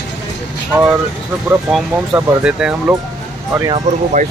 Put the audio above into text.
और इसमें पूरा फॉर्म वॉर्म सब भर देते हैं हम लोग। और यहाँ पर वो भाई।